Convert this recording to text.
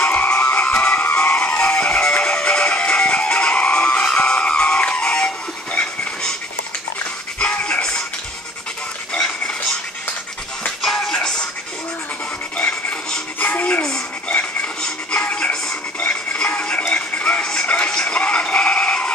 Wow. Sam.